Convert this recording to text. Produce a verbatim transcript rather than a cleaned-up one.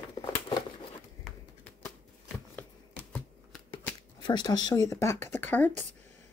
First, I'll show you the back of the cards.